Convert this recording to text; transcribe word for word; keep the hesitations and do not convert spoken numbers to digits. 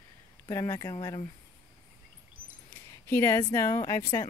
But I'm not gonna let him. He does know. I've sent